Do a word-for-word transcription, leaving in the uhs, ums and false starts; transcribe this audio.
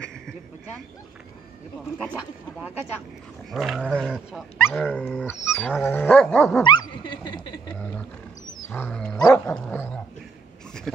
ルポちゃん、ルポ赤ちゃん、まだ赤ちゃん。そう。